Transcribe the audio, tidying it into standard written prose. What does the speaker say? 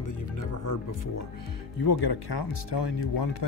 That you've never heard before. You will get accountants telling you one thing.